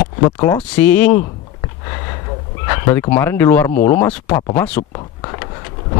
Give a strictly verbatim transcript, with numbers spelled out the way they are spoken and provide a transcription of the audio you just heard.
Buat closing. Dari kemarin di luar mulu, masuk apa masuk.